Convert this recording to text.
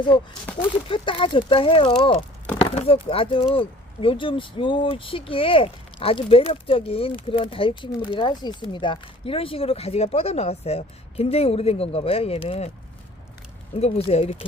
계속 꽃이 폈다 졌다 해요. 그래서 아주 요즘 요 시기에 아주 매력적인 그런 다육식물이라 할 수 있습니다. 이런 식으로 가지가 뻗어나갔어요. 굉장히 오래된 건가 봐요, 얘는. 이거 보세요. 이렇게.